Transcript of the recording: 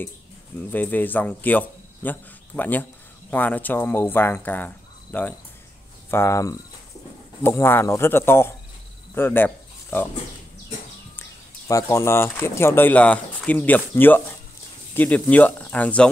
Về dòng kiều nhé các bạn nhé. Hoa nó cho màu vàng cả đấy, và bông hoa nó rất là to, rất là đẹp đó. Và còn tiếp theo đây là kim điệp nhựa. Kim điệp nhựa hàng giống.